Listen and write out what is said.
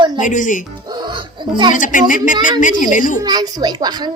ไม่ดูสิ มันจะเป็นเม็ดเม็ดเม็ดเม็ดเห็นไหมลูก ข้างล่างสวยกว่าข้าง